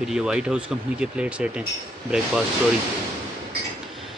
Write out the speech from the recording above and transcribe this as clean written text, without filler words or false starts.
फिर ये white house company के प्लेट सेट हैं, ब्रेकफास्ट सॉरी।